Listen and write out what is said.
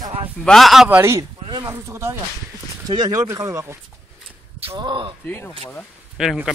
Va a parir. Poneme más rústico todavía. Señor, llevo el pijama debajo. Sí, no jodas. Eres un